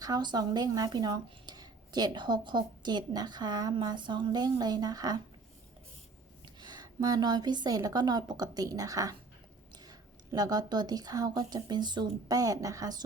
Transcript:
เข้าสองเด้งนะพี่น้อง 7667 นะคะ มาสองเด้งเลยนะคะ มาน้อยพิเศษแล้วก็น้อยปกตินะคะ แล้วก็ตัวที่เข้าก็จะเป็น 08 นะคะ